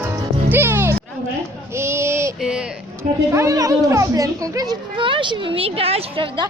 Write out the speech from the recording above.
Ty! I mamy mały problem. Konkretnie próbowałam się wymigać, prawda?